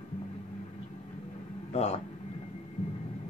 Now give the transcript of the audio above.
አዎ።